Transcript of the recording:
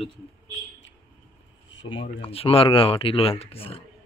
సుమారుగా వాటి విలువ ఎంత సార్?